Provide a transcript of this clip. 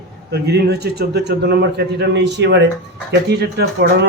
তো গ্রিন হচ্ছে 14, 14 নম্বর ক্যাথিটার নিয়েছি। এবারে ক্যাথিটারটা পড়ানোর।